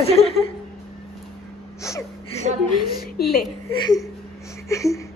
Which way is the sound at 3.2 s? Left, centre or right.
Left.